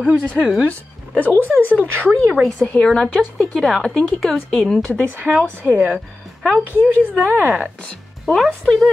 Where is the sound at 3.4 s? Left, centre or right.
Centre.